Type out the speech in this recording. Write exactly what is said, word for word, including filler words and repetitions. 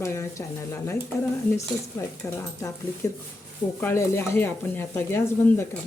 बघा, चॅनलला लाईक करा आणि सबस्क्राईब करा. आता आपली खीर उकाळलेली आहे. आपण आता गॅस बंद करणार.